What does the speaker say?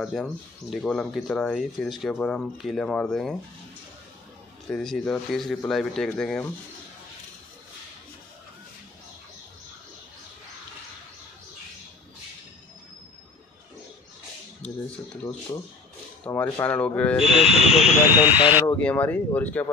हम D column की तरह ही फिर इसके ऊपर हम कीले मार देंगे। फिर इसी तरह तीसरी प्लाई भी टेक देंगे हम। ये देख सकते हैं दोस्तों, तो हमारी फाइनल हो गई है, ये देख सकते हो दोस्तों dining table final हो गई हमारी। और इसके ऊपर।